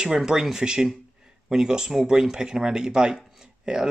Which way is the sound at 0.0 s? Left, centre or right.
Centre.